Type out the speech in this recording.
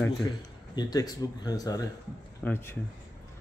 अच्छा। ये text book हैं सारे। अच्छा।